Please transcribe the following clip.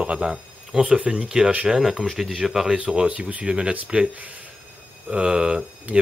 Eh ben, on se fait niquer la chaîne, comme je l'ai déjà parlé sur, si vous suivez mes let's play, il y